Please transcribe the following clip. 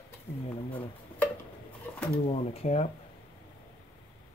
And I'm going to glue on the cap.